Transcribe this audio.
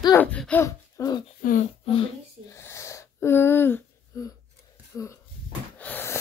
What do you see?